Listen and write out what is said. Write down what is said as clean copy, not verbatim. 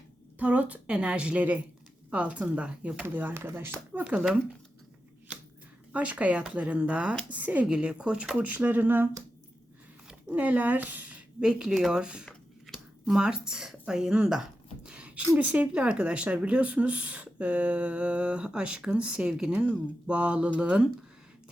Tarot enerjileri altında yapılıyor arkadaşlar. Bakalım aşk hayatlarında sevgili Koç burçlarını neler bekliyor Mart ayında. Şimdi sevgili arkadaşlar, biliyorsunuz aşkın, sevginin, bağlılığın